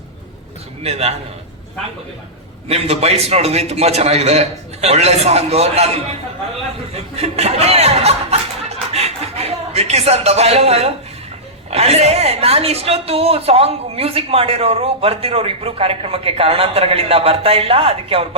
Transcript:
ಸುಮ್ಮನೆ ನಾನು. ನಿಮ್ದು ಬೈಟ್ಸ್ ನೋಡಿದ್ವಿ, ತುಂಬಾ ಚೆನ್ನಾಗಿದೆ, ಒಳ್ಳೆ ಸಾಂಗು. ನಾನು Vicky sir double. Hello hello, ಅಂದ್ರೆ ನಾನು ಇಷ್ಟೊತ್ತು ಸಾಂಗ್ ಮ್ಯೂಸಿಕ್ ಮಾಡಿರೋರು, ಬರ್ದಿರೋರು ಇಬ್ರು ಕಾರ್ಯಕ್ರಮಕ್ಕೆ ಕಾರಣಾಂತರಗಳಿಂದ ಬರ್ತಾ ಇಲ್ಲ, ಅದಕ್ಕೆ ಅವ್ರು.